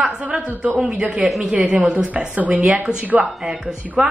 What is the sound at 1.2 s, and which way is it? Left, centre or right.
Speech, centre.